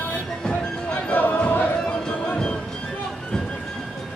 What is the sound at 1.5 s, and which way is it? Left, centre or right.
Music, left.